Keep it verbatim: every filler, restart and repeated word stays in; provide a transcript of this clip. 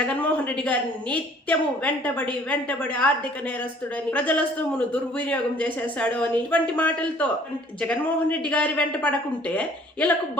జగన్మోహన్ రెడ్డి గారిని నిత్యము వెంటబడి వెంటబడి ఆర్థిక నేరస్తుడని, ప్రజల సొమ్మును దుర్వినియోగం చేసేశాడు అని ఇటువంటి మాటలతో జగన్మోహన్ రెడ్డి గారి వెంట పడకుంటే వీళ్ళకు.